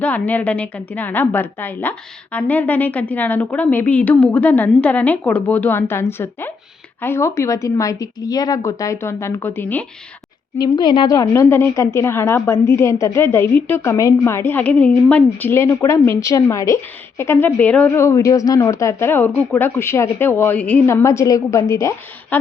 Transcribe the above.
12ನೇ ಕಂತಿನ ಹಣ ಬರ್ತಾ ಇಲ್ಲ. 12ನೇ ಕಂತಿನ ಹಣನೂ ಕೂಡ ಮೇ ಬಿ ಇದು ಮುಗಿದ ನಂತರನೇ ಕೊಡ್ಬೋದು ಅಂತ ಅನಿಸುತ್ತೆ. I hope ಇವತ್ತಿನ ಮಾಹಿತಿ ಕ್ಲಿಯರಾಗಿ ಗೊತ್ತಾಯಿತು ಅಂತ ಅನ್ಕೋತೀನಿ. ನಿಮಗೂ ಏನಾದರೂ 11ನೇ ಕಂತಿನ ಹಣ ಬಂದಿದೆ ಅಂತಂದರೆ ದಯವಿಟ್ಟು ಕಮೆಂಟ್ ಮಾಡಿ, ಹಾಗೆ ನಿಮ್ಮ ಜಿಲ್ಲೆನೂ ಕೂಡ ಮೆನ್ಷನ್ ಮಾಡಿ. ಯಾಕಂದರೆ ಬೇರೆಯವರು ವೀಡಿಯೋಸ್ನ ನೋಡ್ತಾ ಇರ್ತಾರೆ, ಅವ್ರಿಗೂ ಕೂಡ ಖುಷಿ ಆಗುತ್ತೆ, ಈ ನಮ್ಮ ಜಿಲ್ಲೆಗೂ ಬಂದಿದೆ.